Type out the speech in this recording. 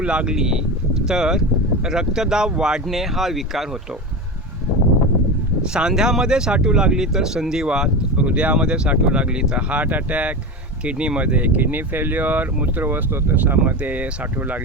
लागली तर रक्तदाब वाढणे हा विकार होतो. सांध्यामध्ये साठू लागली तर संधिवात, हृदयामध्ये साठू लागली तर हार्ट अटॅक, किडनीमध्ये किडनी फेल्युअर, मूत्रस्रोतसामध्ये साठू लागली.